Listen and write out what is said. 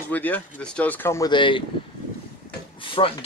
With you. This does come with a front